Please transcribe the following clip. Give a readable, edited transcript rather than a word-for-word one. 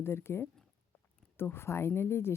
ওদেরকে। তো ফাইনালি যে।